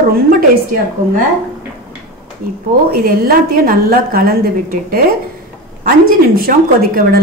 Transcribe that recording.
ரொம்ப டேஸ்டியாக இருக்குங்க. இப்போது இது எல்லாத்தையும் நல்லா கலந்து விட்டுட்டு 5 நிமிஷம் கொதிக்க விடலாம்.